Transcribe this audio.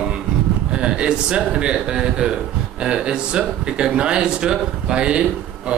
is recognized by.